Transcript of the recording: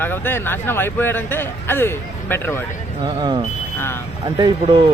కాకపోతే నాశనం అయిపోయాడంటే అది బెటర్ వర్డ్. అంటే ఇప్పుడు.